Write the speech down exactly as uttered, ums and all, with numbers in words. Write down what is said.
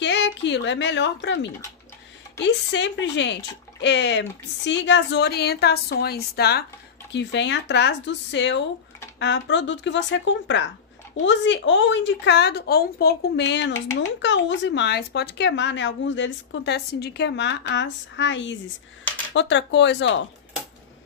É aquilo, é melhor pra mim. E sempre, gente, é, siga as orientações, tá? Que vem atrás do seu ah, produto que você comprar. Use ou indicado ou um pouco menos, nunca use mais, pode queimar, né? Alguns deles acontecem de queimar as raízes. Outra coisa, ó.